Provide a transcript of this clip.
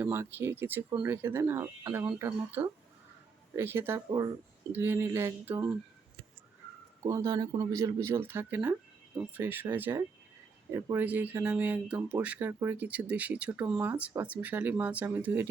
মাখিয়ে কিছুক্ষণ রেখে দেন, আধা ঘন্টার মতো রেখে তারপর ধুয়ে নিলে একদম কোনো ধরনের কোনো বিজল বিজল থাকে না, একদম ফ্রেশ হয়ে যায়। এরপরে যে এখানে আমি একদম পরিষ্কার করে কিছু দেশি ছোট মাছ, পাঁচমিশালি মাছ আমি ধুয়ে।